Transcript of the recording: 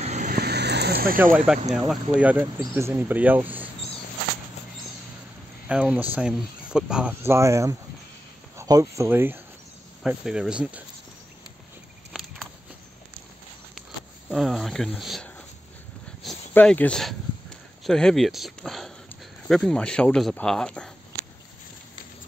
Let's make our way back now. Luckily, I don't think there's anybody else out on the same footpath as I am. Hopefully. Hopefully there isn't. Oh my goodness. This bag is so heavy it's ripping my shoulders apart.